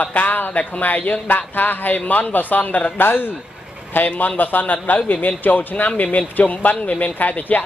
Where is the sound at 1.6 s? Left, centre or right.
Left.